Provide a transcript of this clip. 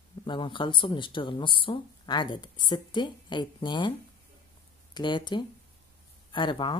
ما بنخلصه بنشتغل نصه. عدد 6، هي 2 3 4.